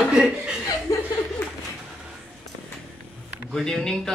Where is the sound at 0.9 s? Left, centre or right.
Left.